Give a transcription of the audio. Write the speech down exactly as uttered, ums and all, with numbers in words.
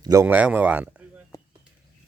ลงแล้วเมื่อวาน